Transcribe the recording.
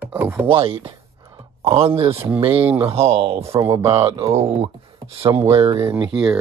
Of white on this main hull from about, oh, somewhere in here.